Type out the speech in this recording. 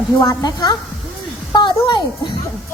พิวัฒน์นะคะ ต่อด้วย